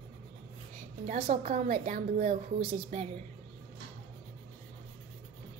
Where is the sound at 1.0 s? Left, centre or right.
Right.